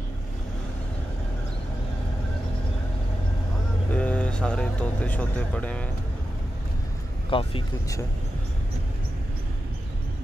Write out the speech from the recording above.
ये सारे तोते शोते पड़े हुए हैं, काफ़ी कुछ है।